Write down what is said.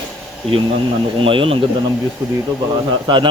Yun ang ano ko ngayon, ang ganda ng views ko dito. Baka sana.